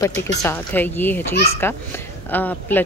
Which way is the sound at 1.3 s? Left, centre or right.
Left.